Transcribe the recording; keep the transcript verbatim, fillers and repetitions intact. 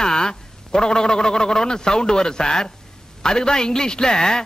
கொட கொட கொட கொட கொட கொடன்னு சவுண்ட் வரும் சார். அதுக்கு தான் இங்கிலீஷ்ல.